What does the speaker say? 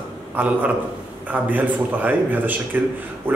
على الأرض بهالفوطة هاي بهذا الشكل.